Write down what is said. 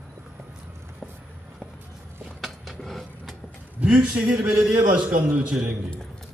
Büyükşehir Belediye Başkanlığı çelengi.